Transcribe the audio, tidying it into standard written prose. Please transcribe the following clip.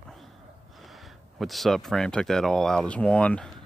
With the subframe, took that all out as one.